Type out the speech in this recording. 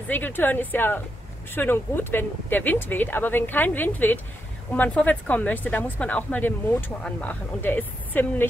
Segeltörn ist ja schön und gut, wenn der Wind weht, aber wenn kein Wind weht und man vorwärts kommen möchte, da muss man auch mal den Motor anmachen und der ist ziemlich